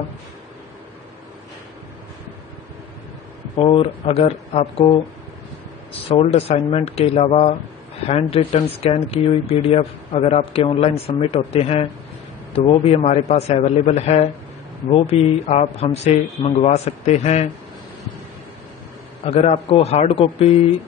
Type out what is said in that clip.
और अगर आपको सोल्ड असाइनमेंट के अलावा hand written scan की हुई पीडीएफ अगर आपके ऑनलाइन सबमिट होते हैं तो वो भी हमारे पास अवेलेबल है, वो भी आप हमसे मंगवा सकते हैं। अगर आपको हार्ड कॉपी